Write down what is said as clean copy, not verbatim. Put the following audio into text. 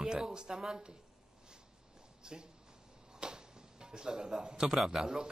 Diego Bustamante. To prawda.